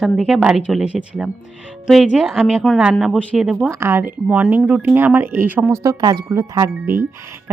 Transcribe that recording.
দেখে বাড়ি চলে এসেছিলাম। তো এই যে আমি এখন রান্না বসিয়ে দেবো। আর মর্নিং রুটিনে আমার এই সমস্ত কাজগুলো থাকবেই।